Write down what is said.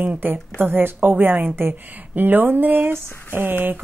Entonces, obviamente, Londres,